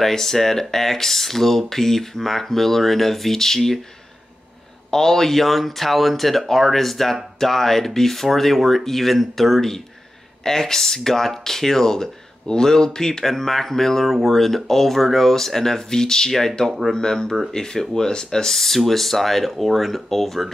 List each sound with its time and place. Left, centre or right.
0.0 s speech: centre
4.9 s speech: centre